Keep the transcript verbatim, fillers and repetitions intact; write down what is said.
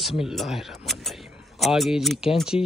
बिस्मिल्लाहिर्रहमानिर्रहीम। आ गई जी कैंची।